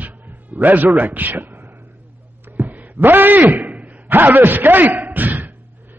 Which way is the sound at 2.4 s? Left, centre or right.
Right.